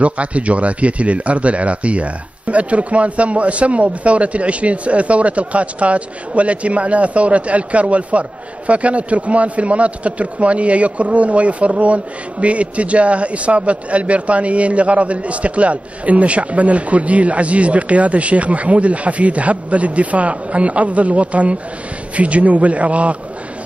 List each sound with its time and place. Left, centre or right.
0.0 s speech: right